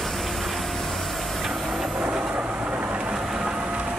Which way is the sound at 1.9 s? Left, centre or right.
Right.